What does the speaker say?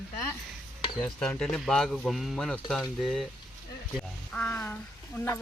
చేస్తా ఉంటేనే బాగా గుమ్మని వస్తుంది. ఉన్న.